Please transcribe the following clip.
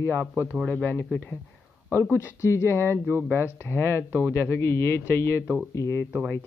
आपको थोड़े बेनिफिट है। और कुछ चीज़ें हैं जो बेस्ट है, तो जैसे कि ये चाहिए तो ये तो भाई।